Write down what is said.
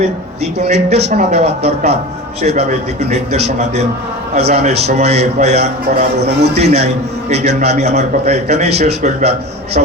দিক নির্দেশনা দেওয়ার দরকার সেভাবে দিক নির্দেশনা দেন। আজানের সময়ে বয়ান করার অনুমতি নাই, এই জন্য আমি আমার কথা এখানেই শেষ করলাম।